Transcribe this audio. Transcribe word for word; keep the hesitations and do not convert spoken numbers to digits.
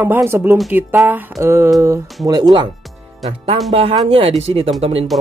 Tambahan sebelum kita eh, mulai ulang. Nah, tambahannya di sini teman-teman informasi.